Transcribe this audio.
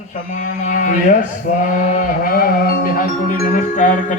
સમાનાય સ્વાહા. બે હાથ જોડી નમસ્કાર.